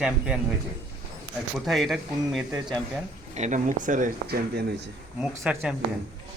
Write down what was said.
Champion হয়েছে। আর কোথায় এটা, কোন মেয়েতে চ্যাম্পিয়ন? এটা মুক্সারে চ্যাম্পিয়ন হয়েছে। মুক্সার চ্যাম্পিয়ন।